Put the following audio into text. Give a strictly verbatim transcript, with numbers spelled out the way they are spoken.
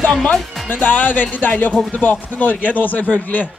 Danmark, men det er veldig deilig å komme tilbake til Norge nå, selvfølgelig.